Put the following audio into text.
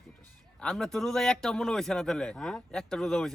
আমরা তো রোজা একটা মনে হয়েছে না তাহলে। হ্যাঁ? একটা রোজা হয়েছে।